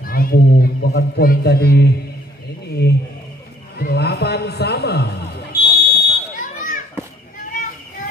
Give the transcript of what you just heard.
Mampu bahkan poin tadi ini 8 sama.